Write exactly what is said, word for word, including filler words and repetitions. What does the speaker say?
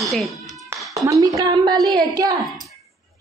ते मम्मी काम वाली है क्या?